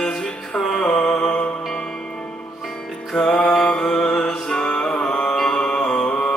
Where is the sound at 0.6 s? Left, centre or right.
Centre.